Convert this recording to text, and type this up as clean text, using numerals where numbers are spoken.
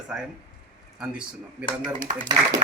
సాయం అందిస్తున్నాం. మీరందరూ.